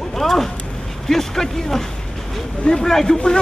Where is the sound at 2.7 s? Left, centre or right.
Left.